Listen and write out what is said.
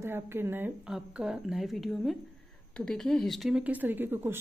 है आपका नए वीडियो में। तो देखिए हिस्ट्री में किस तरीके के क्वेश्चन।